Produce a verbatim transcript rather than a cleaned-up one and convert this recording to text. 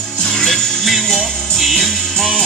So let me walk you home.